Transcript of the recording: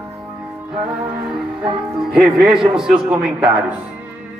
Revejam os seus comentários.